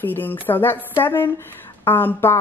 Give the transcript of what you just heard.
Feeding. So that's 7 bottles.